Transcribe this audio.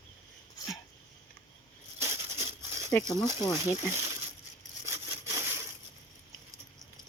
แต่ก็มาพ้อเห็ดอ่ะ